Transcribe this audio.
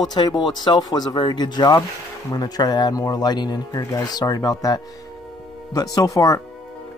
Table itself was a very good job. I'm going to try to add more lighting in here, guys. Sorry about that. But so far,